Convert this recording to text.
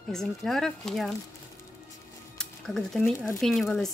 Экземпляров. Я когда-то обменивалась.